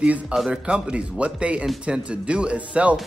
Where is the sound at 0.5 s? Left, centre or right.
Right.